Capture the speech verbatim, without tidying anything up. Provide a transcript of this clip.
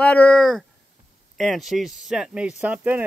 Letter, and she sent me something.